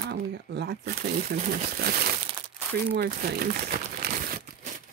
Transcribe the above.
Wow, we got lots of things in here stuff. Three more things.